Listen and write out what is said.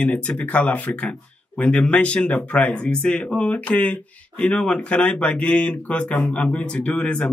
A typical African, when they mention the price, you say, oh, okay, you know what, can I bargain? Because I'm going to do this.